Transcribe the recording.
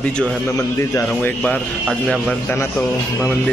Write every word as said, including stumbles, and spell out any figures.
अभी जो है मैं मंदिर जा रहा हूँ एक बार, आज मेरा व्रत है ना तो मैं मंदिर।